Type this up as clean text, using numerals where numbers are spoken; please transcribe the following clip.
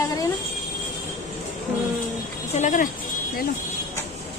लग रही है ना? अच्छा लग रहा है, ले लो।